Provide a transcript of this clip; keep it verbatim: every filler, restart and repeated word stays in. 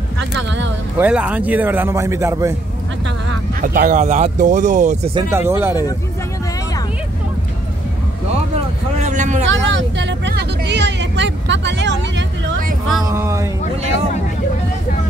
Al Tagadá. Pues la Angie de verdad nos va a invitar, pues. Al Tagadá. Al Tagadá, todo, sesenta dólares. quince años de ella. No, pero solo le hablamos la Solo te lo presta tu tío y después papá Leo, mira este lo otro. Ay. Un león.